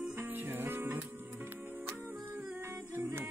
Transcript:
Сейчас, подожди.